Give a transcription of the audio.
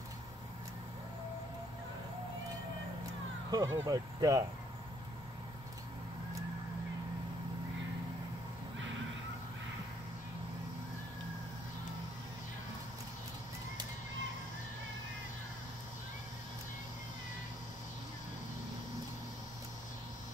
Oh my God.